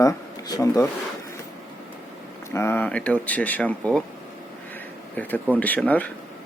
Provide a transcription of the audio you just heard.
সুন্দর। এটা হচ্ছে শ্যাম্পু, এটা কন্ডিশনার।